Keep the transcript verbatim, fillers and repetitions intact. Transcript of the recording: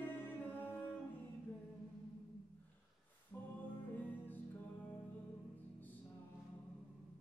Lay there weeping for his girl to sob.